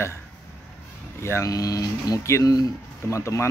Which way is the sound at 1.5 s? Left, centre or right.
Left.